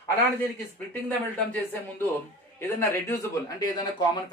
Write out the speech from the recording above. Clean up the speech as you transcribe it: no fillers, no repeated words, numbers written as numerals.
అలానే దీనికి splitting the middle term చేసే ముందు ఏదైనా రెడ్యూసిబుల్ అంటే ఏదైనా కామన్.